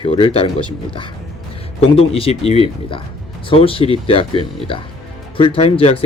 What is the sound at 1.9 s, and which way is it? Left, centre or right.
Speech, left.